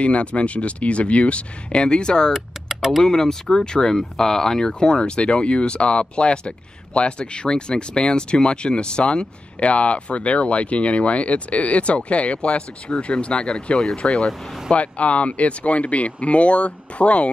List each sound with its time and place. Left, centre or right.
0.0 s speech: left
2.7 s a sound: centre
3.0 s speech: centre
5.2 s speech: left
14.0 s speech: centre
14.7 s speech: left